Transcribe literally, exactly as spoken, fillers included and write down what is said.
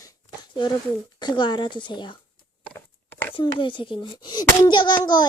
여러분, 그거 알아두세요. 승부의 세계는 냉정한 거예요.